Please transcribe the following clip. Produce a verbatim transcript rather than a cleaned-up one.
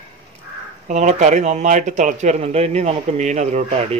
അപ്പോൾ നമ്മുടെ കറി നന്നായിട്ട് തിളച്ച് വരുന്നുണ്ട്. ഇനി നമുക്ക് മീൻ അതിലോട്ട് ആഡ് ചെയ്യാം.